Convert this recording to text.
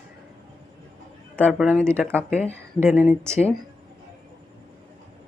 তারপরে আমি দুইটা কাপে ঢেলে নিচ্ছি।